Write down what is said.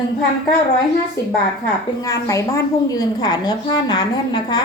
1,950 บาทค่ะ เป็นงานไหมบ้านพุ่งยืนค่ะ เนื้อผ้าหนาแน่นนะคะ